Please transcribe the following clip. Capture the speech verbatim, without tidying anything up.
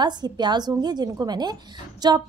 ये प्याज होंगे जिनको मैंने चॉप।